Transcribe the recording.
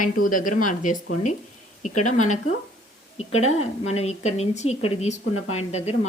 2 దగ్గర మార్క్ చేసుకోండి. ఇక్కడ మనం ఇక్కడ నుంచి ఇక్కడ తీసుకున్న పాయింట్ దగ్గర.